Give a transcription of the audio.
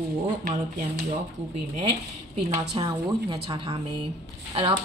ကိုမတို့ပြန်ပြီးတော့ကူးပေးမယ်။ပြီးနောက်ခြမ်းကိုညှပ်ချထားမယ်။အဲ့တော့